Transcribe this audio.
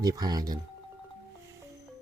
นิพพานกัน